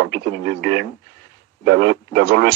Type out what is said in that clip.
Competing in this game, there's always